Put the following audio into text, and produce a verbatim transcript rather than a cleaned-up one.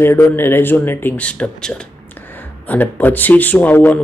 Resonating structure. અને પછી શું આવવાનું?